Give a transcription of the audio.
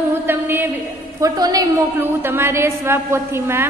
હું તમને ફોટો નહીં મોકલું, તમારે સ્વપોથીમાં.